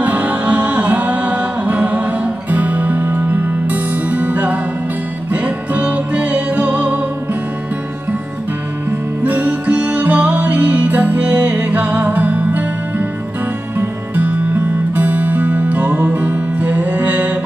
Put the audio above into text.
結んだ手と手のぬくもりだけがとって。